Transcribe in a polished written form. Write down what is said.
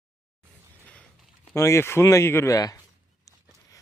মানে কি ফুল না কি করবে?